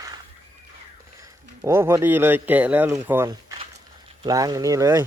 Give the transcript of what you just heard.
โอ้ พอดีเลย แกะแล้วลุงพร ล้างอย่างนี้เลย